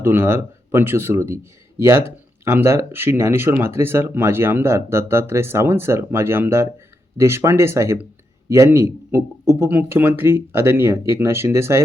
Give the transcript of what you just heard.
2025 रोजी. यात आमदार श्री ज्ञानेश्वर म्हात्रे सर, माजी आमदार दत्तात्रय सावंत सर, माजी आमदार देशपांडे साहेब यांनी उपमुख्यमंत्री आदरणीय एकनाथ शिंदे साहेब.